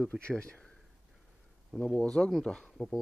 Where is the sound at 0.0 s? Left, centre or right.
Centre.